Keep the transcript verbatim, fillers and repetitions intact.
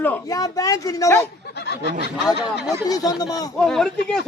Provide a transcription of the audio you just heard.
என் bank நீ ஒத்திக்கு சொந்தமா? ஓ, ஒருத்திக்கே.